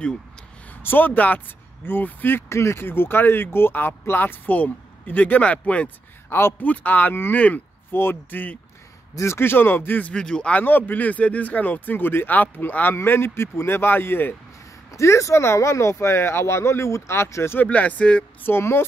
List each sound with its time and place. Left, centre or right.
0.7 s speech: left
2.5 s speech: left; by 5.9 s centre
6.2 s a man's voice: left
6.6 s speech: left
7.9 s speech: left
9.1 s speech: left
10.1 s speech: centre
10.6 s speech: left
14.9 s speech: left
17.6 s speech: left
18.5 s speech: left